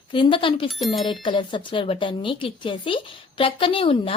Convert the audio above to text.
క్రింద కనిపిస్తున్న red colour subscribe button ని క్లిక్ చేసి ప్రక్కనే ఉన్న